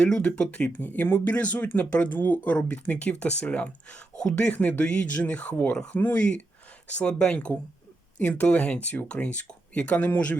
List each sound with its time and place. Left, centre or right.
0.0 s speech: centre